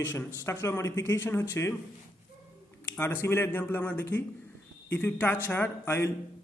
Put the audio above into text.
Structural modification হচ্ছে, are similar example আমরা দেখি, if you touch her, I will.